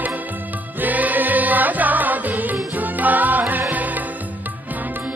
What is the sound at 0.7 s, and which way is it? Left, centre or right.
Music, right.